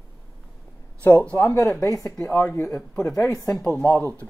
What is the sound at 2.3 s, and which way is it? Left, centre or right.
Speech, left.